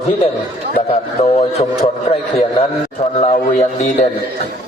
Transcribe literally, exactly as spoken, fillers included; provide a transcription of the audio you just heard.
ที่หนึ่งนะครับ โดยชุมชนใกล้เคียงนั้นชนลาวเวียงดีเด่น